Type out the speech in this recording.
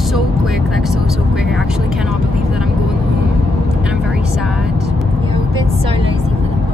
So quick, like so quick. I actually cannot believe that I'm going home and I'm very sad. Yeah, we've been so lazy for the